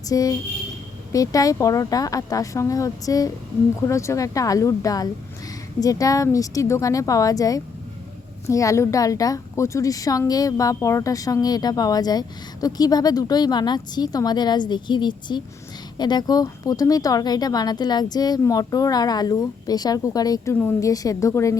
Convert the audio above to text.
হচ্ছে পেটাই পরোটা, আর তার সঙ্গে হচ্ছে মুখরোচক একটা আলুর ডাল, যেটা মিষ্টির দোকানে পাওয়া যায়। এই আলুর ডালটা কচুরির সঙ্গে বা পরোটার সঙ্গে এটা পাওয়া যায়। তো কিভাবে দুটোই বানাচ্ছি তোমাদের আজ দেখিয়ে দিচ্ছি। এ দেখো, প্রথমেই তরকারিটা বানাতে লাগছে মটর আর আলু। প্রেশার কুকারে একটু নুন দিয়ে সেদ্ধ করে।